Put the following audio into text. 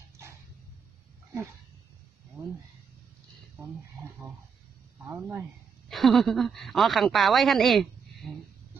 อ๋อ ขังป๋าไว้หั้นเอง